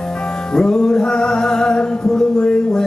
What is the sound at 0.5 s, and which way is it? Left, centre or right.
Music, centre.